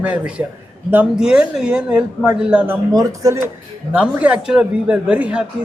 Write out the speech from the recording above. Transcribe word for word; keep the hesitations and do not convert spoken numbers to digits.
ಹೆಮ್ಮೆಯ ವಿಷಯ. ನಮ್ದು ಏನು ಏನು ಹೆಲ್ಪ್ ಮಾಡಲಿಲ್ಲ ನಮ್ಮ ಮುಹೂರ್ತದಲ್ಲಿ ನಮಗೆ. Actually we were very happy.